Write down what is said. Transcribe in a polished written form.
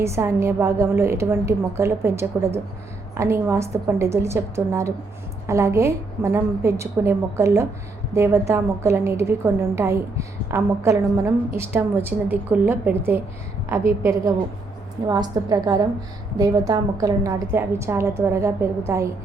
ఈశాన్య భాగంలో ఎటువంటి మొక్కలు పెంచకూడదు అని వాస్తు పండితులు చెప్తున్నారు. అలాగే మనం పెంచుకునే మొక్కల్లో దేవతా మొక్కలు అనేటివి కొన్ని ఉంటాయి. ఆ మొక్కలను మనం ఇష్టం వచ్చిన దిక్కుల్లో పెడితే అవి పెరగవు. వాస్తు ప్రకారం దేవతా మొక్కలను నాటితే అవి చాలా త్వరగా పెరుగుతాయి.